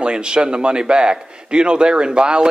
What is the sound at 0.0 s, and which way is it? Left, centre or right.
Speech, right.